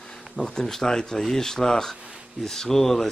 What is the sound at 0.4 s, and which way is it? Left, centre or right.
Speech, centre.